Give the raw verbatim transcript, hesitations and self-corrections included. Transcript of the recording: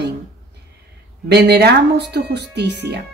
Veneramos tu justicia.